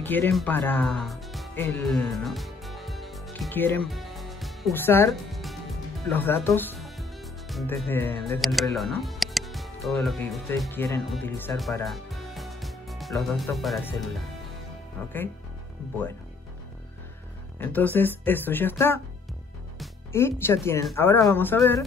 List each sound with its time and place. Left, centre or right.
0.0 s speech: centre
11.8 s music: centre
13.6 s speech: centre
17.6 s speech: centre
20.1 s speech: centre